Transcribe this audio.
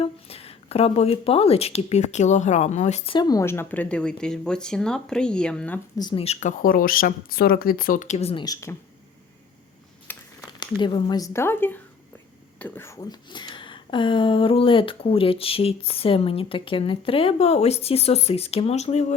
Крабові палички пів кілограма. Ось це можна придивитись, бо ціна приємна, знижка хороша, 40% знижки. Дивимось далі. Ой, телефон. Рулет курячий, це мені таке не треба. Ось ці сосиски, можливо,